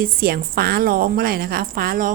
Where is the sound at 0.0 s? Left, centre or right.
Right.